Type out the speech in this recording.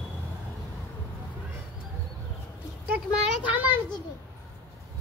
तो तुम्हारे सामान की।